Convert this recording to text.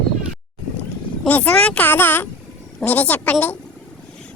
నిజమా కాదా మీరే చెప్పండి.